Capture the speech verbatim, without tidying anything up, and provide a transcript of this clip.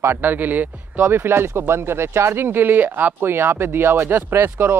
Partner के लिए। तो अभी फिलहाल इसको बंद करते हैं। चार्जिंग के लिए आपको यहाँ पे दिया हुआ है, जस्ट प्रेस करो।